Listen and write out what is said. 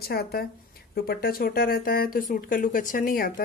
अच्छा आता है। दुपट्टा छोटा रहता है तो सूट का लुक अच्छा नहीं आता।